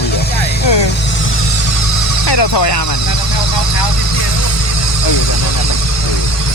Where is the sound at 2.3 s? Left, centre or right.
Left.